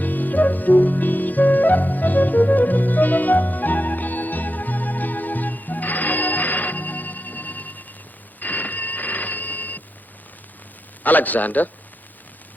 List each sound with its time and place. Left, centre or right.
0.0 s music: left
8.4 s alarm clock: left
11.0 s a man's voice: left